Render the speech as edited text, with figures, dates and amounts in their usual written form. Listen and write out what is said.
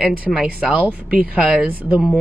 And to myself, because the